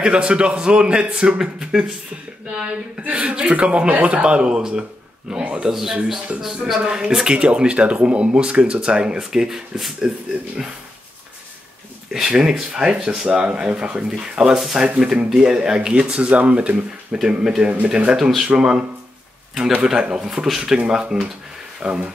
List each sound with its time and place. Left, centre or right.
0.0 s speech: centre
1.4 s speech: centre
2.5 s speech: right
5.7 s speech: centre
12.1 s speech: centre
14.4 s speech: centre
18.1 s speech: centre
18.5 s speech: centre
19.9 s speech: centre